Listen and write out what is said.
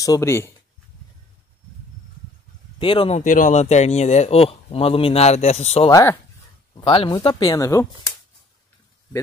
Sobre ter ou não ter uma lanterninha ou uma luminária dessa solar, vale muito a pena, viu?